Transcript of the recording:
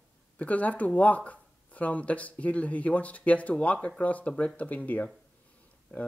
Because I have to walk from, that's, he has to walk across the breadth of India.